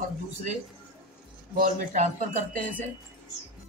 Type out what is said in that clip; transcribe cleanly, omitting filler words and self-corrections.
और दूसरे बॉल में ट्रांसफ़र करते हैं इसे।